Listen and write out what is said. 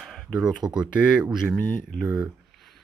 De l'autre côté où j'ai mis le